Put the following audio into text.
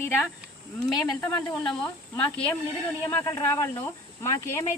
మీద మేము ఎంతమంది ఉన్నామో, మాకేం నిధులు నియామకాలు రావాలనో, మాకేమైతే.